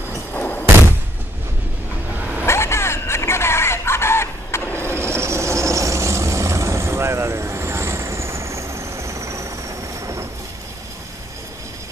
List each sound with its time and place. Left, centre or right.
0.3 s a sound: left
2.4 s chicken: left
4.8 s vehicle: right